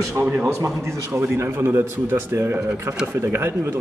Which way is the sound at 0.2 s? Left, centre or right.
Right.